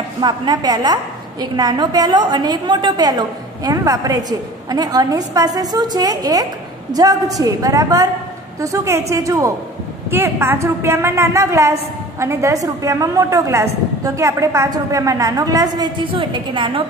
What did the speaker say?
માપના પ્યાલા, એક નાનો પ્યાલો અને એક મોટો પ્યાલો એમ વાપરે છે. અને અનીસ પાસે શું છે? એક જગ છે, બરાબર? તો શું કહે છે જુઓ કે 5 રૂપિયામાં નાના ગ્લાસ અને 10 રૂપિયામાં મોટો ગ્લાસ. તો કે આપણે 5 રૂપિયામાં નાનો ગ્લાસ વેચીશું, એટલે કે નાનો.